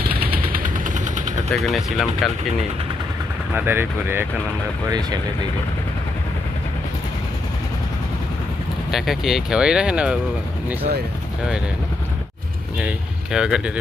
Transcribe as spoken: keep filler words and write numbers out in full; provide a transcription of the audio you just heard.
এতক্ষণে ছিলাম কালকিনি মাদারীপুরে, এখন আমরা বরিশালের দিকে। টাকা কি এই খেওয়াই রাখে না নিচে? খেওয়াই রাখে না? এই খেওয়া গাড়ির।